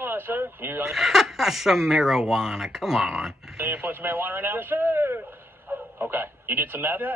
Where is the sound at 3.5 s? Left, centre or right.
Right.